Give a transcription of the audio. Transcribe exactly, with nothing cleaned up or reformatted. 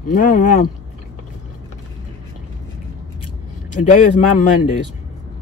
No, no. Today is my Mondays.